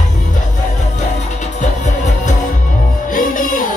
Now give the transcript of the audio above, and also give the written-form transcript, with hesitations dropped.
Leave me.